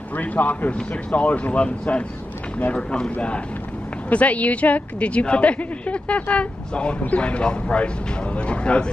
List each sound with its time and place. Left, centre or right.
0.1 s a woman's voice: left